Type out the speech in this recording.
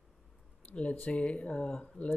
Let's say.